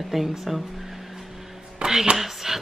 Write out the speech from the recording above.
Thing, so I guess.